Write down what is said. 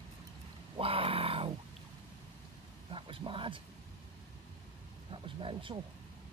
Wow! That was mad. That was mental.